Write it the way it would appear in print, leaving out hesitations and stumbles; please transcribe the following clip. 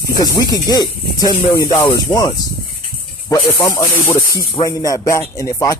Because we could get $10 million once, but if I'm unable to keep bringing that back, and if I